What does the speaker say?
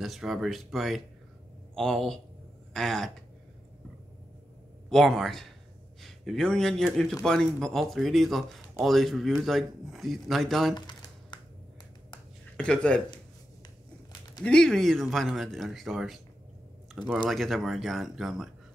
The Strawberry Sprite, all at Walmart. If you haven't yet into finding all three of these, all these reviews I done, like I said, you can even find them at the other stores. Or like I said, where I got my.